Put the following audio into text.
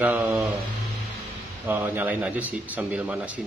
Tinggal nyalain aja sih sambil manasin.